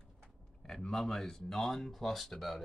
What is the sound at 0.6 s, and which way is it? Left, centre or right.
Speech, centre.